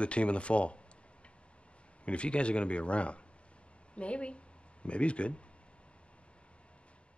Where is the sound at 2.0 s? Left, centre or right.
Left.